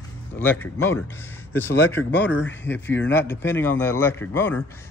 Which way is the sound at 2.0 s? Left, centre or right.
Left.